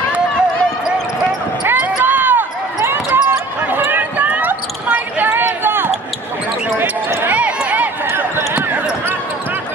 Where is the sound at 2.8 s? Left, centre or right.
Right.